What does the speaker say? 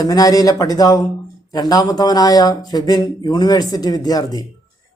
സെമിനാരിയിലെ പഠിതാവും രണ്ടാമത്തവനായ Febin university വിദ്യാർത്ഥി.